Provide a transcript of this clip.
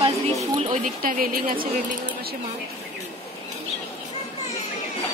পাশ দিয়ে ফুল, ওই দিকটা রেলিং আছে, রেলিং এর পাশে মা।